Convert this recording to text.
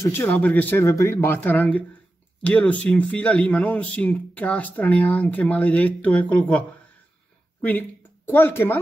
Ce l'ha perché serve per il Batarang, glielo si infila lì ma non si incastra neanche, maledetto, eccolo qua. Quindi qualche mano.